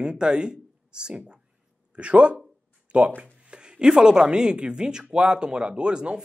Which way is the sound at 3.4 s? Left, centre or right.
Centre.